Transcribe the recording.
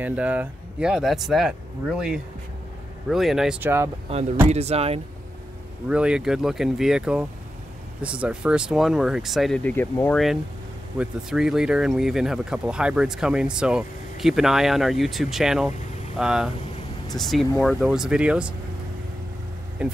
And yeah, that's that. Really, really a nice job on the redesign. Really a good looking vehicle. This is our first one. We're excited to get more in with the 3-liter, and we even have a couple of hybrids coming, so keep an eye on our YouTube channel to see more of those videos.